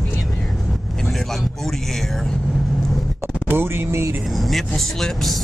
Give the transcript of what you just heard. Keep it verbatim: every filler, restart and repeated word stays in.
Be in there. And they're like booty hair, booty meat and nipple slips.